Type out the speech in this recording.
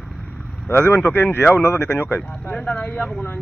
Lazima nitoke nje au naweza nikanyoka hivi? Nenda na hii hapo kuna.